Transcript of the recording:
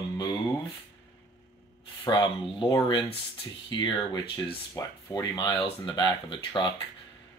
Move from Lawrence to here, which is, what, 40 miles in the back of a truck.